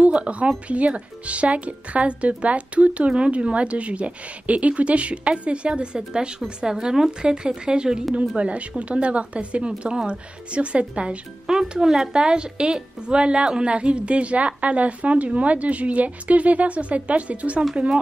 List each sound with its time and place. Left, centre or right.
0.0 s a woman's voice: right
8.4 s speech: right
11.5 s speech: right
12.1 s a woman's voice: right